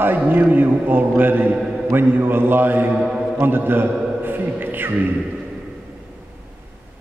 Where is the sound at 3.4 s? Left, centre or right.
Right.